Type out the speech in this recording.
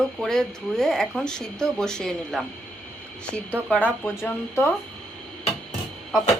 করে ধুয়ে এখন সিদ্ধ বসিয়ে নিলাম। সিদ্ধ করা পর্যন্ত অপেক্ষা।